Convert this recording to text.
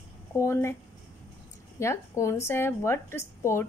कौन है या कौन सा है? What sport?